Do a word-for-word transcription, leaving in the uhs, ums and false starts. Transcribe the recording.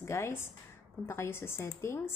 Guys, punta kayo sa settings.